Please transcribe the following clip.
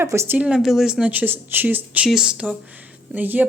Постільна білизна чисто. Є.